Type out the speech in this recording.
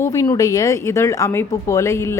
பூவினுடைய இதழ் அமைப்பு போல இல்லை.